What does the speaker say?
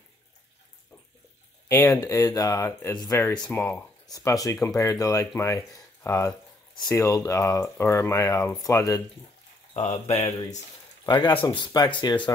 And it is very small, especially compared to like my sealed or my flooded batteries. But I got some specs here, so